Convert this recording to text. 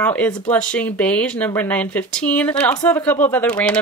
Now is Blushing Beige, number 915. I also have a couple of other random